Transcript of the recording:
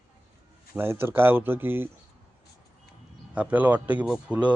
नाहीतर काय होतं की आपल्याला वाटतं की बा फुलं.